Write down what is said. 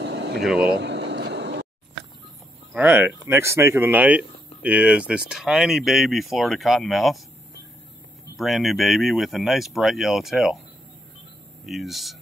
Get a little. All right, next snake of the night is this tiny baby Florida cottonmouth. Brand new baby with a nice bright yellow tail. He's